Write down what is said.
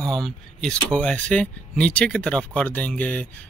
हम इसको ऐसे नीचे की तरफ कर देंगे।